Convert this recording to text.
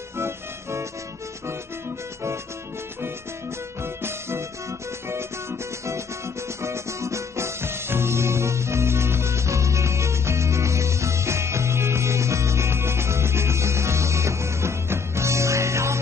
(no speech)